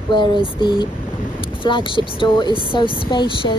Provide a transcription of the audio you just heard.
Whereas the flagship store is so spacious.